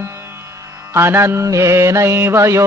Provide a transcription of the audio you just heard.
अनन्येनैव।